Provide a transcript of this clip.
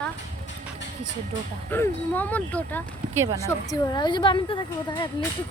কিসের ডোটা? মোমোর ডোটা। কে বানাবে? সবজি ওরা ওই যে বানাতে থাকে বোধ হয়, লিচু।